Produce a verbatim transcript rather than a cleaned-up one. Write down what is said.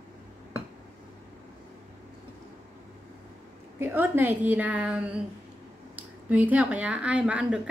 Cái ớt này thì là tùy theo cả nhà, ai mà ăn được.